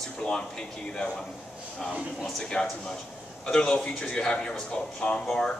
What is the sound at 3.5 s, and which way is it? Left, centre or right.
Speech, centre.